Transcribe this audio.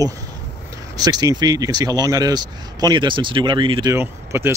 16 feet. You can see how long that is. Plenty of distance to do whatever you need to do. Put this.